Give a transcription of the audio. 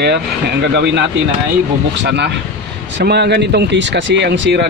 Ang gagawin natin ay bubuksan na. Sa mga ganitong case kasi ang sira